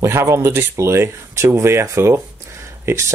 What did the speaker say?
We have on the display 2 VFO. It's